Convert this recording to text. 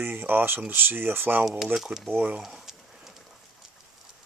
Awesome to see a flammable liquid boil.